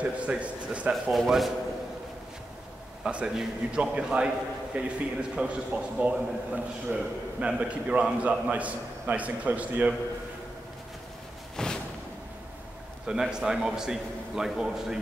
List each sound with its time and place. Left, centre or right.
0.0 s a man's voice: centre
1.1 s a man's voice: centre
3.0 s a man's voice: centre
11.5 s a sound: centre
13.0 s a man's voice: centre